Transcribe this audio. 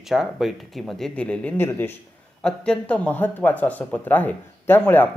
च्या बैठकीमध्ये दिलेले निर्देश. अत्यंत महत्त्वाचं असं पत्र आहे, त्यामुळे आपण.